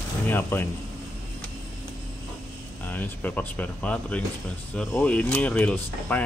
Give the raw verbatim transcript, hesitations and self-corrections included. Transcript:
Ini apa ini? Nah, ini spare part, spare part, ring spacer. Oh, ini real stand.